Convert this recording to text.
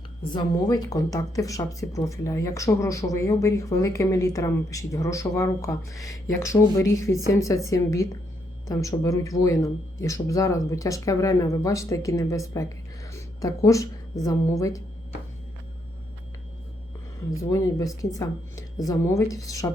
Замовить, контакти в шапці профіля. Якщо грошовий оберіг, великими літерами пишіть "грошова рука". Якщо оберіг від 77 бід, там що беруть воїнам, і щоб зараз, бо тяжке время, ви бачите, які небезпеки. Також замовить, дзвонять без кінця. Замовить в шапці.